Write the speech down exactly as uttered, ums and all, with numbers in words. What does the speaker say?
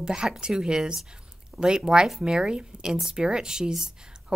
Back to his late wife, Mary, in spirit. She's